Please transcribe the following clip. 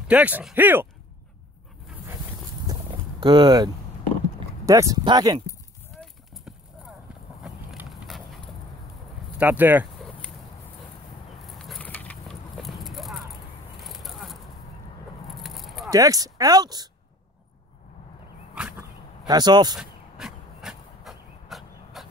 Dex, heel. Good. Dex, packing. Stop there. Dex, out. Pass off.